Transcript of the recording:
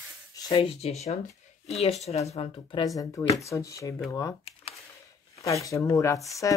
60. I jeszcze raz Wam tu prezentuję, co dzisiaj było. Także Murat.